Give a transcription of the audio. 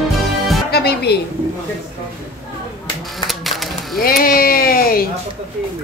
Ka, baby. Yay!